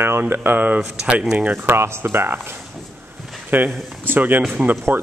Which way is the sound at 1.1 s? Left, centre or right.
Right.